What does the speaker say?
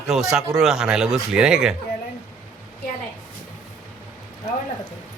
साखर हाणायला बसली नाही का? केलाय ना. केलाय. आवडला का तुला?